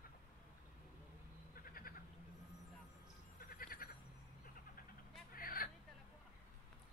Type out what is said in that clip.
Някой да ми звъни телефона.